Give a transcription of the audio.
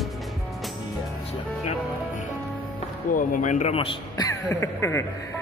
Iya. Siap. Wah, mau main drum, Mas.